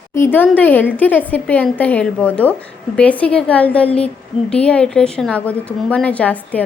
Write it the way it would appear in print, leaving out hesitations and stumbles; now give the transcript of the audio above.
ಇದೊಂದು healthy recipe ಅಂತ ಹೇಳ್ಬೋದು. ಬೇಸಿಗೆಗಾಲದಲ್ಲಿ ಡಿಹೈಡ್ರೇಷನ್ ಆಗೋದು ತುಂಬಾ ಜಾಸ್ತಿ.